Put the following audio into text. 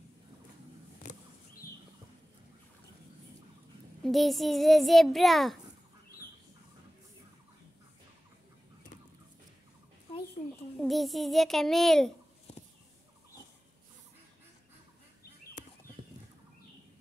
This is a zebra. This is a camel.